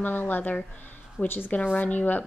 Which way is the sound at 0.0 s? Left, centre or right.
Left.